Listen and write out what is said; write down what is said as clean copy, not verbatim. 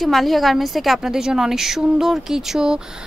Maliha garments থেকে আপনাদের জন্য অনেক সুন্দর কিছু।